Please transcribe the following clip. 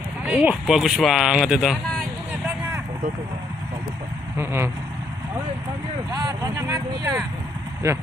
Wah, bagus banget itu. Ya.